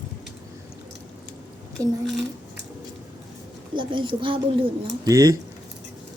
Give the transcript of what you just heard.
กินไหม เราเป็นสุภาพบุรุษเนาะ ดี